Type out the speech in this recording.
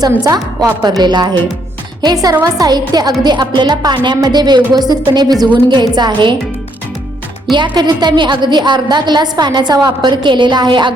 चमचा वापरलेला आहे. हे सर्व साहित्य अगदी आपल्याला पाण्यामध्ये व्यवस्थितपणे भिजवून घ्यायचं आहे. याकरिता मी अगदी अर्धा ग्लास पाण्याचा वापर केलेला आहे.